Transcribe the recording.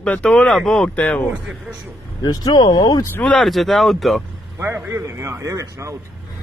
Betona, bog te evo. Most je prošao. Jesi čuo ovo, udarit će te auto. Pa evo idem ja, jebeš auto.